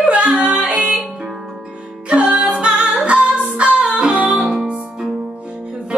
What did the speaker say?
Right, 'cause my love songs.